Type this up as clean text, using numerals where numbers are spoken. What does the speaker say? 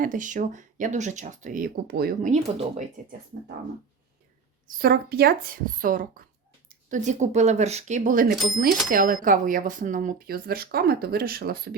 Що я дуже часто її купую. Мені подобається ця сметана. 45,40. Тоді купила вершки, були не по знижці, але каву я в основному п'ю з вершками, то вирішила собі.